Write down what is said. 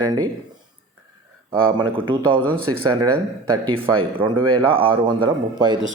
అండి. మనకు 2635, 2635.